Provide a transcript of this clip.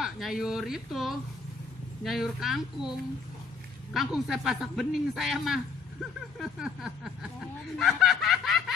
Nyayur itu, nyayur kangkung. Kangkung saya pasak bening saya mah.